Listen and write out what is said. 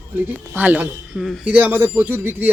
Quality ভালো। ঈদে আমাদের প্রচুর বিক্রি।